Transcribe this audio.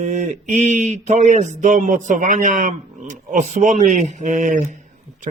I to jest do mocowania osłony.